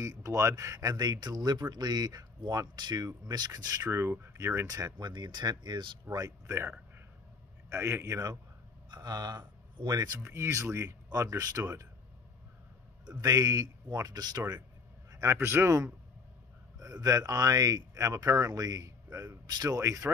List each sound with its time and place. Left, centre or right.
0.0 s speech: right
3.9 s speech: right
4.9 s speech: right
6.1 s speech: right
7.7 s speech: right
8.9 s a sound: right
9.8 s speech: right
10.2 s speech: right
11.1 s speech: right
13.2 s speech: right
15.0 s speech: right
16.8 s speech: right